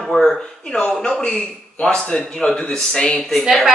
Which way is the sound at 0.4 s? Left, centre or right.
Centre.